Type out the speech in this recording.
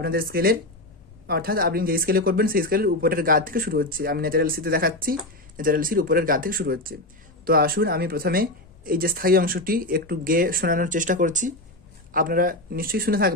আপনাদের স্কেলের, অর্থাৎ আপনি যেই স্কেলে করবেন সেই স্কেলের উপরের গা থেকে শুরু হচ্ছে। আমি ন্যাচারাল সিতে দেখাচ্ছি, ন্যাচারাল সির উপরের গা থেকে শুরু হচ্ছে। তো আসুন আমি প্রথমে এই যে স্থায়ী অংশটি একটু গেয়ে শোনানোর চেষ্টা করছি, আপনারা নিশ্চয়ই শুনে থাকবেন।